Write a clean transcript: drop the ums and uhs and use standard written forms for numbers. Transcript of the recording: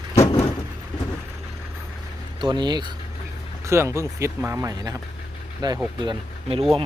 ตัวนี้ เครื่องเพิ่งฟิตมาใหม่นะครับ ได้ 6 เดือน ไม่รู้ว่า